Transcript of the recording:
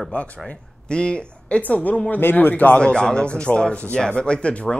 Bucks, right? It's a little more than that Maybe with because of the goggles and the goggles and stuff. Yeah, controllers and stuff. but like the drone.